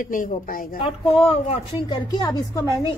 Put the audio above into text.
नहीं हो पाएगा। पॉट को वाटरिंग करके अब इसको मैंने